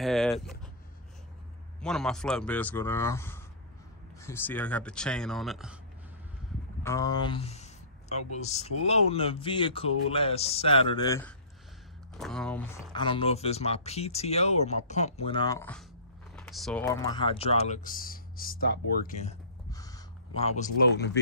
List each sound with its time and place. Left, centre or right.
0.0 s speech: centre
1.8 s speech: centre
6.8 s speech: centre
12.9 s speech: centre
16.3 s a sound: centre
16.8 s speech: centre; by 19.3 s left
19.7 s a sound: centre